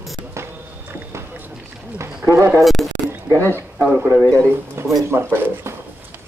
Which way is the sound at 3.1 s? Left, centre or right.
Right.